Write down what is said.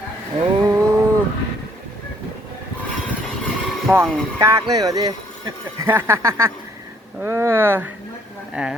โอ้ ฮ้องกากเลยวะติ เออ